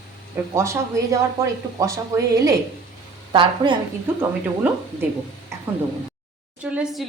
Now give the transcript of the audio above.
এবার কষা হয়ে যাওয়ার পর একটু কষা হয়ে এলে তারপরে আমি কিন্তু টমেটোগুলো দেবো, এখন দেবো না। চলে এসেছি।